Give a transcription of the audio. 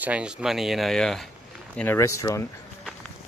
Changed money in a restaurant.